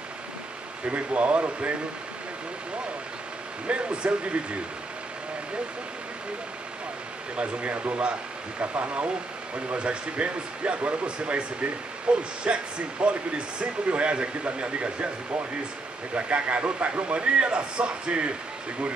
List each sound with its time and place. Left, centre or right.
0.8 s speech: right
3.6 s speech: right
7.3 s speech: right
16.2 s speech: right